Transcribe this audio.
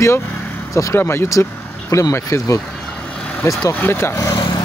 Subscribe my YouTube, follow my Facebook. Let's talk later.